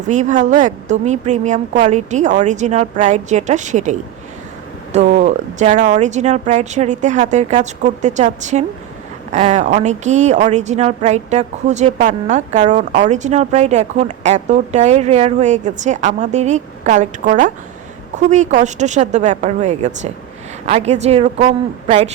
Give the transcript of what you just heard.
খুবই ভালো, একদমই premium quality, original pride যেটা সেটাই। তো যারা অরিজিনাল প্রাইড শাড়িতে হাতের কাজ করতে চাচ্ছেন, অনেকেই অরিজিনাল প্রাইডটা খুঁজে পান না, কারণ অরিজিনাল প্রাইড এখন এতটাই রেয়ার হয়ে গেছে, আমাদেরই কালেক্ট করা খুবই কষ্টসাধ্য ব্যাপার হয়ে গেছে। আগে যে এরকম প্রাইড।